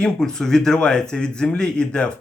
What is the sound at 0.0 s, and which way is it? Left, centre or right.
Speech, centre.